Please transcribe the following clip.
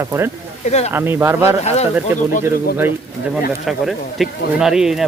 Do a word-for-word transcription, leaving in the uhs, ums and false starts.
করেন। আমি বারবার আপনাদেরকে বলি যে রবিউল ভাই যেমন ব্যবসা করে, ঠিক ওনারই।